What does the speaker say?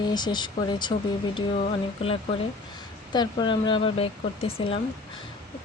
শেষ করে ছবি ভিডিও অনেকগুলা করে তারপর আমরা আবার ব্যাক করতেছিলাম।